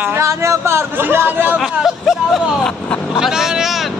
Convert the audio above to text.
Sinaan yan, par! Sinaan yan, par! Sinaan mo! Sinaan yan!